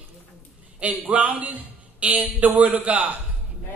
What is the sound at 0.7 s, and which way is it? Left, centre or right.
Speech, right.